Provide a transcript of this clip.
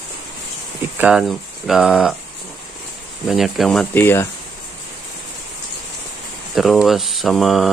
Ikan nggak banyak yang mati ya. Terus sama